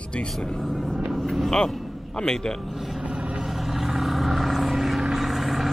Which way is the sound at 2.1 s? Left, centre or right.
Centre.